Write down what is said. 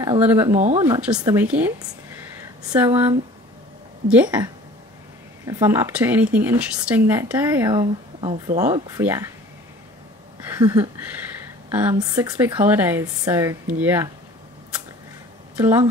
A little bit more, not just the weekends. So yeah, if I'm up to anything interesting that day, I'll vlog for ya. 6-week holidays, so yeah, it's a long